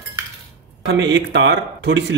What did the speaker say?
हमें एक तार, थोड़ी सी।